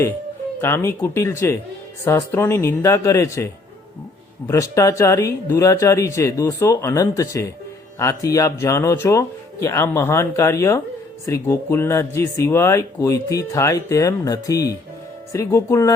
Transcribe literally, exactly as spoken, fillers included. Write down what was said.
કામી કુટિલ છે, શાસ્ત્રોની નિંદા કરે છે, ભ્રષ્ટાચારી દુરાચારી છે, દોષો અનંત છે. આથી આપ જાણો છો કે આ મહાન કાર્ય શ્રી ગોકુલનાથજી સિવાય કોઈથી થાય તેમ નથી. શ્રી ગોકુલનાથ.